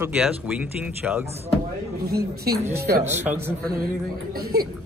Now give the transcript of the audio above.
Guess Wingting Chugs. Wingting Chugs. Chugs in front of anything?